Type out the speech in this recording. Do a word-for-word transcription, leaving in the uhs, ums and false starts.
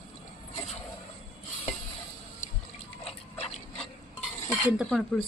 ఈ చింతపండు పులుసు.